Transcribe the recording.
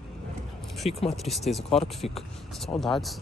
Fica uma tristeza, claro que fica. Saudades.